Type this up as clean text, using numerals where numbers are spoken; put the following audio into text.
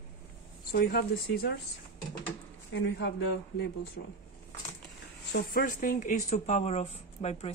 So we have the scissors and we have the labels roll. So first thing is to power off by pressing.